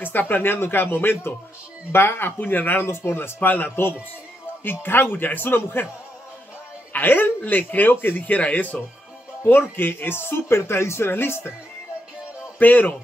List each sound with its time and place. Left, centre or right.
0.0 s speech: left
3.3 s speech: left
6.9 s speech: left
8.2 s speech: left
12.5 s speech: left